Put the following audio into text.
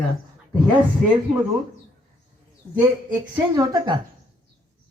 तर ह्या सेल्समधून जे एक्सचेंज होतं का?